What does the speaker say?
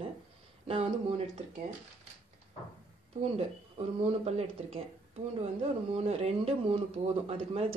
நான் வந்து 3 எடுத்திருக்கேன். பூண்டு ஒரு 3 பல் எடுத்திருக்கேன். பூண்டு வந்து ஒரு 3, 2 3 போதும், அதுக்கு மேலே.